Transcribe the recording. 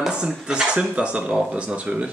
Das ist das Zimt, was da drauf ist natürlich.